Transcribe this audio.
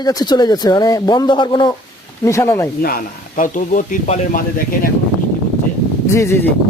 যাচ্ছে, চলে যাচ্ছে, মানে বন্ধ হওয়ার কোনো নিশানা নাই। না না, তাও তবুও তিরপালের মাঝে দেখেন এখন বৃষ্টি হচ্ছে। জি জি জি।